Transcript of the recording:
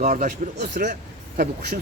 Kardeş bir o sıra tabii kuşun.